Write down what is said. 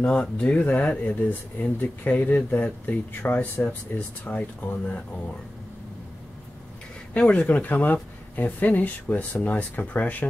Not do that, it is indicated that the triceps is tight on that arm. And we're just going to come up and finish with some nice compression.